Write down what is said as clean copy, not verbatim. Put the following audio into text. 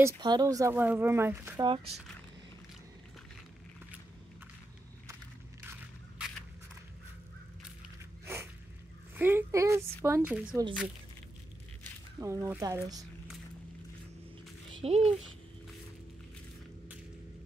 There's puddles that went over my Crocs. There's sponges. What is it? I don't know what that is. Sheesh.